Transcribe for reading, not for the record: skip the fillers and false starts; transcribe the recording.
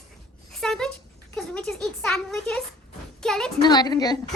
Sandwich? Because witches eat sandwiches. Get it? No, I didn't get it.